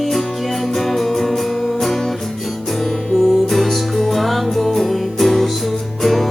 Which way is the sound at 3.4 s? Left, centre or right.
Centre.